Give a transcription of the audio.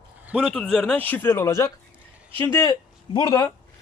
Bluetooth üzerinden şifreli olacak. Şimdi burada.